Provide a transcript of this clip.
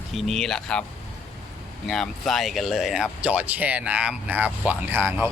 ทีนี้แหละครับ งามไส้กันเลยนะครับ จอดแช่น้ำนะครับ ขวางทางเขา